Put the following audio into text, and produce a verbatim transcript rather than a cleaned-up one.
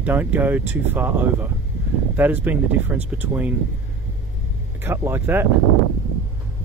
Don't go too far over. That has been the difference between a cut like that.